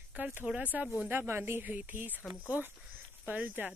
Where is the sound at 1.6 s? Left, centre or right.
Right.